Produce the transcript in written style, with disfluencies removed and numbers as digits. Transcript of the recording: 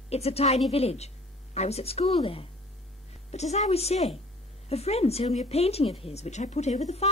It's a tiny village. I was at school there. But as I was saying, a friend sold me a painting of his which I put over the